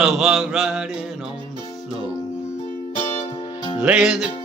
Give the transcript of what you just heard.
I walk right in on the floor. Lay the